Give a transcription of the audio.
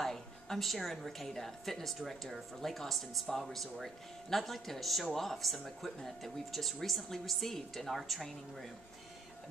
Hi, I'm Sharon Rekieta, Fitness Director for Lake Austin Spa Resort, and I'd like to show off some equipment that we've just recently received in our training room.